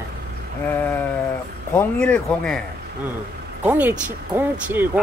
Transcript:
010에 017 070.